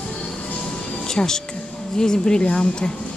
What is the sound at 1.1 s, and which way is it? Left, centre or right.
Speech, left.